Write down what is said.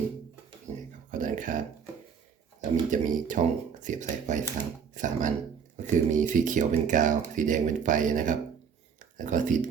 นี่ครับเข้าด้านข้าง แล้วจะมีช่องเสียบสายไฟสามอัน ก็คือมีสีเขียวเป็นกาว สีแดงเป็นไฟนะครับ แล้วก็สี